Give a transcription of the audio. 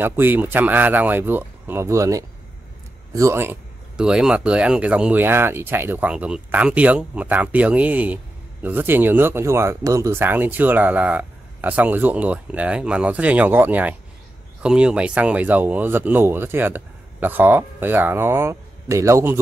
Ắc quy 100A ra ngoài ruộng mà vườn ấy, ruộng ấy, tưới mà tưới ăn cái dòng 10A thì chạy được khoảng tầm 8 tiếng, mà 8 tiếng ấy thì nó rất là nhiều nước, nói chung là bơm từ sáng đến trưa là xong cái ruộng rồi. Đấy, mà nó rất là nhỏ gọn nhỉ, không như máy xăng máy dầu nó giật nổ rất là khó, với cả nó để lâu không.